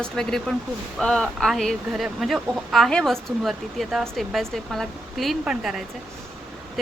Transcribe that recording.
वगैरे पण खूप आहे घर, म्हणजे आहे वस्तूंवरती. ती आता step by step मला क्लीन पण करायचं आहे.